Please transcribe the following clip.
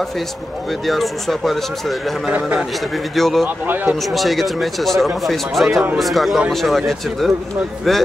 Facebook ve diğer sosyal paylaşım siteleriyle hemen hemen aynı. İşte bir videolu konuşma şeyi getirmeye çalıştılar ama Facebook zaten bunu Skype'la anlaşarak getirdi. Ve